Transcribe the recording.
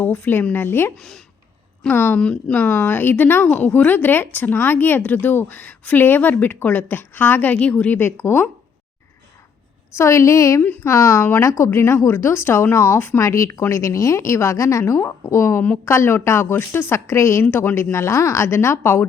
ಫ್ಲೇಮ್ನಲ್ಲಿ ಇದನ್ನು ಹುರಿದ್ರೆ ಚೆನ್ನಾಗಿ ಅದ್ರದ್ದು ಫ್ಲೇವರ್ ಬಿಟ್ಕೊಳ್ಳುತ್ತೆ, ಹಾಗಾಗಿ ಹುರಿಬೇಕು. ಸೊ ಇಲ್ಲಿ ಒಣ ಕೊಬ್ಬರಿನ ಹುರಿದು ಸ್ಟವ್ನ ಆಫ್ ಮಾಡಿ ಇಟ್ಕೊಂಡಿದ್ದೀನಿ. ಇವಾಗ ನಾನು ಮುಕ್ಕಾಲು ಲೋಟ ಆಗುವಷ್ಟು ಸಕ್ಕರೆ ಏನು ತೊಗೊಂಡಿದ್ನಲ್ಲ ಅದನ್ನು ಪೌಡರ್.